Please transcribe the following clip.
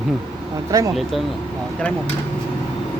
Oh, try mo. Later mo. Oh, try mo.